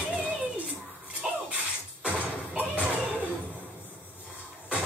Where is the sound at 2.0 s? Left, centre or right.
Right.